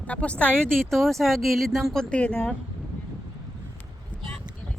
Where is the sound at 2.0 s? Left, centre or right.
Left.